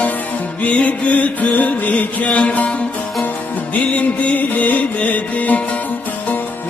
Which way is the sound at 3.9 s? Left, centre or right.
Left.